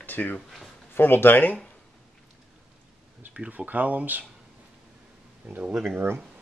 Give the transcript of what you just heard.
To formal dining. Those beautiful columns into the living room.